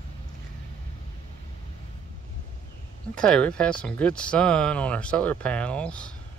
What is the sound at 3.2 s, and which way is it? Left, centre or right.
Speech, centre.